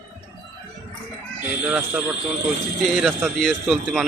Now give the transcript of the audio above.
এই হলো রাস্তার বর্তমান পরিস্থিতি। এই রাস্তা দিয়ে চলতে মানুষ।